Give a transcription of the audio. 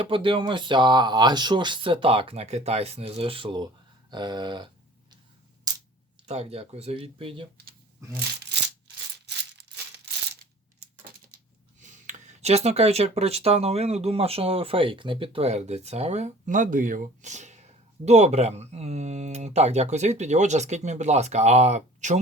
Подивимося, а що ж це так на Китай не зайшло? Так, дякую за відповіді. Чесно кажучи, як прочитав новину, думав, що фейк не підтвердиться, але на диво. Добре. Так, дякую за відповіді. Отже, скажіть мені, будь ласка, а чому?